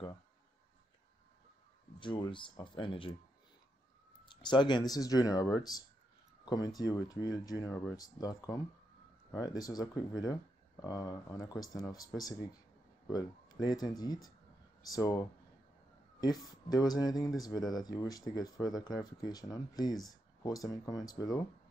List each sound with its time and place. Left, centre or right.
2.0 s speech: left
4.3 s speech: centre